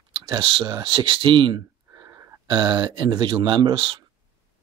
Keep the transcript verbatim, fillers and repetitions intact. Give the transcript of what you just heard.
It has uh, sixteen uh, individual members.